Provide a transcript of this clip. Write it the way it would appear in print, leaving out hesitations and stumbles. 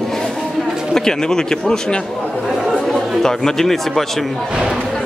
Таке невелике порушення. Так, на дільниці бачимо.